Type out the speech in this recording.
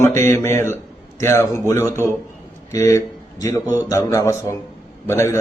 માટે મેં ત્યાં હું બોલ્યો હતો કે જે લોકો દારૂના આવા સોંગ બનાવી રહ્યા.